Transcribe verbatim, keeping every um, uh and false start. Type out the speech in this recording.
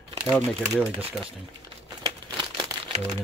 That would make it really disgusting. So we're gonna